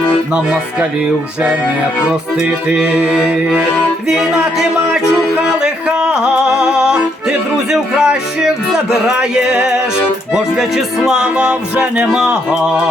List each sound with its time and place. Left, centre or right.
0.3 s speech: centre
2.0 s speech: centre
2.8 s speech: centre
4.1 s music: centre
5.6 s music: centre
8.7 s a sound: centre
9.2 s speech: centre